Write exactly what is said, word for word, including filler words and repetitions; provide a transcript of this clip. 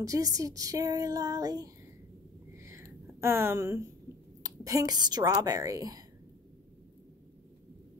Juicy cherry lolly. Um, pink strawberry.